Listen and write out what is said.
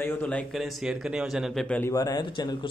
हो तो लाइक करें, शेयर करें और चैनल पे पहली बार आए तो चैनल को।